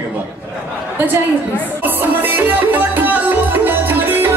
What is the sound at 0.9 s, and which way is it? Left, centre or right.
Music, right.